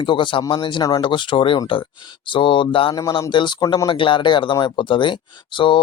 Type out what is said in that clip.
ఒక సంబంధించినటువంటి ఒక స్టోరీ ఉంటుంది. సో దాన్ని మనం తెలుసుకుంటే మనకు క్లారిటీగా అర్థమైపోతుంది. సో.